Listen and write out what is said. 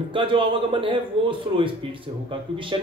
का जो आवागमन है वो स्लो स्पीड से होगा, क्योंकि शनि।